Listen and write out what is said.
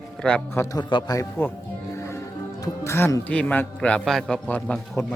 กราบขอโทษขออภัยพวก ทุกท่านที่มากราบไหว้ขอพรบางคนมา